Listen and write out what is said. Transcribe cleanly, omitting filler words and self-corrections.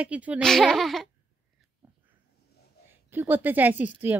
কিছু নেই। কি করতে চাইছিস তুই?